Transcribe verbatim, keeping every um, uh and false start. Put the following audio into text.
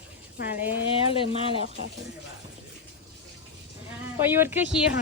มาแล้วเริ่มมาแล้วค่ะ ประยุทธ์คือขี่